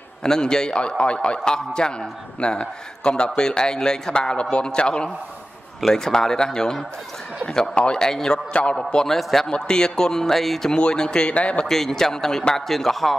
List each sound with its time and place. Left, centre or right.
0.2 s a man's voice: centre
11.6 s a man's voice: centre